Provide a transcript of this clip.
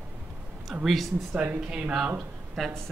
A recent study came out that